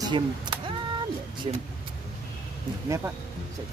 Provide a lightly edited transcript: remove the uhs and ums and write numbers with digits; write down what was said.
Gym. Le gym. Me pat.